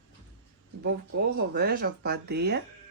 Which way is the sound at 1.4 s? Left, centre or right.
Right.